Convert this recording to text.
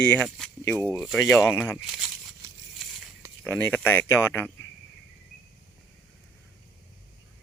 ครับ อยู่ระยองนะครับ ตอนนี้ก็แตกยอดครับ